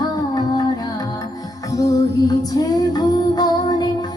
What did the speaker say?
ধারা বহিছে ভুবনে।